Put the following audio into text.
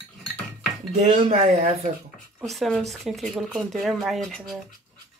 دعيو معايا عافاكم. أسامة مسكين كيقول لكم دعيو معايا الحباب.